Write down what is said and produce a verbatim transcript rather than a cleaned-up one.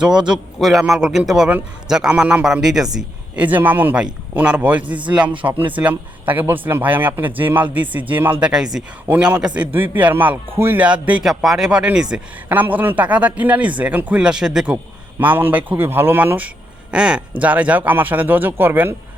যোগাযোগ করে মালগুলো কিনতে পারবেন। যাক, আমার নাম্বার আমি দিতেছি। এই যে মামুন ভাই, ওনার ভয়েস দিয়েছিলাম, স্বপ্নে ছিলাম, তাকে বলছিলাম ভাই আমি আপনাকে যে মাল দিছি, যে মাল দেখাইছি, উনি আমার কাছে এই দুই পেয়ার মাল খুইলা দেখা পাড়ে পাড়ে নিছে। কারণ আমার কথা টাকাটা কিনা নিছে, এখন খুইলা সে দেখুক। মামুন ভাই খুবই ভালো মানুষ। হ্যাঁ, যারাই যাই হোক আমার সাথে যোগাযোগ করবেন।